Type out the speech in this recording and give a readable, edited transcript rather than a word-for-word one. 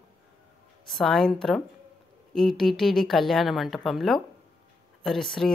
సాయంత్రం ఈ టీటీడీ కళ్యాణ మంటపంలో శ్రీ.